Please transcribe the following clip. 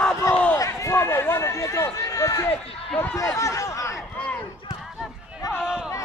Bravo! Uomo, uomo dietro, Rocchetti, Rocchetti!